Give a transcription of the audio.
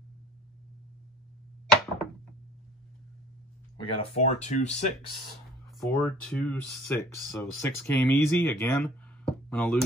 We got a 4, 2, 6. 4, 2, 6. So 6 came easy. Again, I'm going to lose.